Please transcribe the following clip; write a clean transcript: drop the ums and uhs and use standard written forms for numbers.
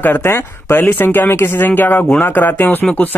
करते हैं, पहली संख्या में किसी संख्या का गुणा कराते हैं, उसमें कुछ।